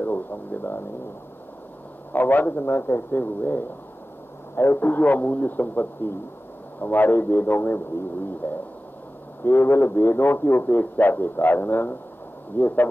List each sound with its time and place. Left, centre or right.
0.0 s speech: left
2.1 s a man's voice: left
4.8 s a man's voice: left